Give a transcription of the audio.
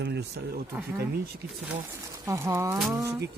Землю, отут ті камінчики цього. Камінчики.